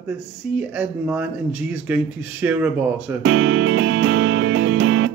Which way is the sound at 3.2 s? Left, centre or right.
Right.